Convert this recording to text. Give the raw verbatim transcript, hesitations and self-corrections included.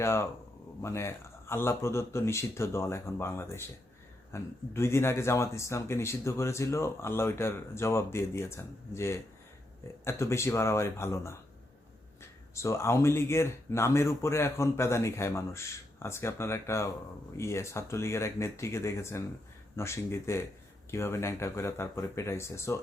মানে আল্লাহ প্রদত্ত নিষিদ্ধ দল এখন বাংলাদেশে। দুই দিন আগে জামাত ইসলামকে নিষিদ্ধ করেছিল, আল্লাহ ওইটার জবাব দিয়ে দিয়েছেন যে এত বেশি বাড়াবাড়ি ভালো না। সো আওয়ামী লীগের নামের উপরে এখন পেদানি খায় মানুষ। আজকে আপনারা একটা ইয়ে ছাত্রলীগের এক নেত্রীকে দেখেছেন নরসিংদীতে কিভাবে ন্যাংটা করে তারপরে পেটাইছে। সো।